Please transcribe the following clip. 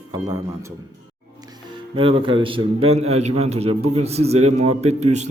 Allah'a emanet olun. Merhaba kardeşlerim, ben Ercüment Hoca. Bugün sizlere muhabbet büyüsü